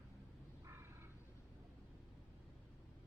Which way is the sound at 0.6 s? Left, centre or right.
Right.